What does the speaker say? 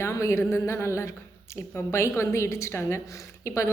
இல்லாமல் இருந்திருந்தால் நல்லாயிருக்கும். இப்போ பைக் வந்து இடிச்சிட்டாங்க. இப்போ அது.